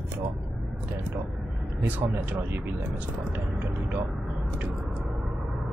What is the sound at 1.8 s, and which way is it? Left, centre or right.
Speech, right.